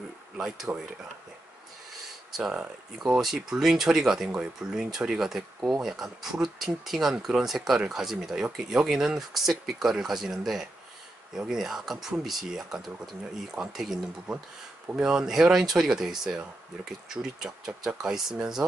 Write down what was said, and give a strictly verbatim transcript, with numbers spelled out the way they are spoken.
라이트가 왜 이래? 아, 예. 자, 이것이 bluing 처리가 된 거예요. Bluing 처리가 됐고 약간 푸르팅팅한 그런 색깔을 가집니다. 여기, 여기는 흑색 빛깔을 가지는데 여기는 약간 푸른빛이 약간 돌거든요. 이 광택이 있는 부분 보면 hairline 처리가 되어 있어요. 이렇게 줄이 쫙쫙쫙 가 있으면서.